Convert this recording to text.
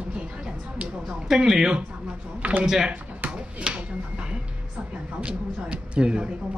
其他人參與暴動。丁鳥，雜物阻礙控制出入口、被捕等等，10人否認控罪。有被告。